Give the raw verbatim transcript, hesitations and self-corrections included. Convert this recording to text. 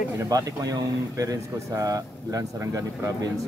Binabati ko yung parents ko sa Glan Sarangani Province.